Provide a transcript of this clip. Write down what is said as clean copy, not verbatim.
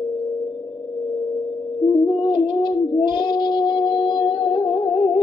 Night and day.